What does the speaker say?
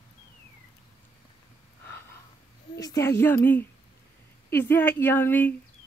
Is that yummy? Is that yummy?